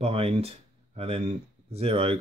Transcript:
bind, and then 0,